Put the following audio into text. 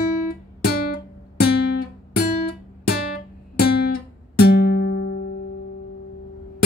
(no speech)